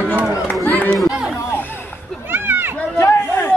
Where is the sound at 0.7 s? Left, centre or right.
Left.